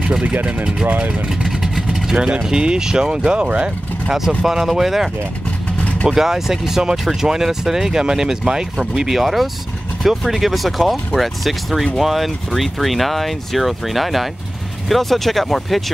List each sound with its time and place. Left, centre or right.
0.2 s speech: right
1.2 s vehicle: centre
2.4 s speech: centre
4.4 s speech: centre
5.8 s vehicle: left
6.0 s speech: centre